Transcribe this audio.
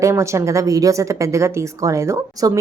Time వచ్చాను కదా, videos అయితే పెద్దగా తీసుకోలేదు. సో.